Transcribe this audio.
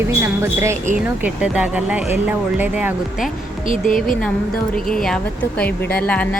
ದೇವಿ ನಂಬಿದ್ರೆ ಏನೂ ಕೆಟ್ಟದಾಗಲ್ಲ, ಎಲ್ಲ ಒಳ್ಳೆಯದೇ ಆಗುತ್ತೆ. ಈ ದೇವಿ ನಂಬಿದವರಿಗೆ ಯಾವತ್ತೂ ಕೈ ಬಿಡಲ್ಲ ಅನ್ನೋ.